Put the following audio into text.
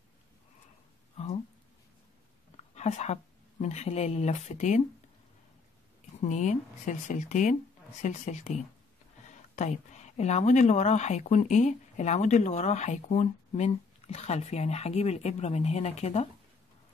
اهو. هسحب من خلال اللفتين 2 سلسلتين سلسلتين. طيب العمود اللي وراه هيكون إيه؟ العمود اللي وراه هيكون من الخلف، يعني هجيب الإبرة من هنا كده.